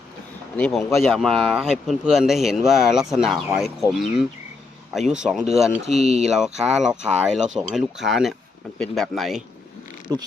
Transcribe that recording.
อันนี้ผมก็อยากมาให้เพื่อนๆได้เห็นว่าลักษณะหอยขม อายุ 2 เดือนที่เราค้าเราขายเราส่งให้ลูกค้าเนี่ยมันเป็นแบบไหน รูป